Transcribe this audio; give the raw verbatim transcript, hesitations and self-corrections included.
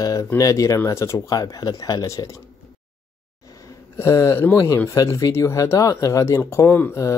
نادرا ما تتوقع بحال هاد الحالات هذه. المهم في هذا الفيديو هذا غادي نقوم.